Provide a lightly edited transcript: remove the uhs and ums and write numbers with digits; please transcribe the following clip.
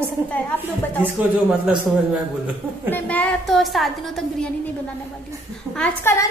सकता है, आप लोग बताओ। जिसको जो मतलब समझ में आए बोलो। नहीं, मैं तो 7 दिनों तक बिरयानी नहीं बनाने वाली हूँ। आज का।